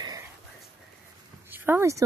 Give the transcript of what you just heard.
She's probably still.